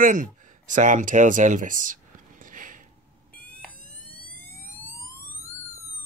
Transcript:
Sam tells Elvis.